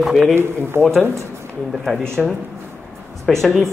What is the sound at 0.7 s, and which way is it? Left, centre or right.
Speech, right.